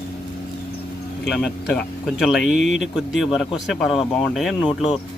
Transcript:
ఇట్లా మెత్తగా కొంచెం లైట్ కొద్దిగా బరకొస్తే పర్వాలేదు, బాగుంటాయి. నోట్లో.